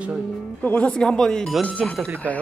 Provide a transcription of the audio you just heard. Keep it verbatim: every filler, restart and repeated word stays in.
그 오셨으니까 한번 이 연주 좀 부탁드릴까요?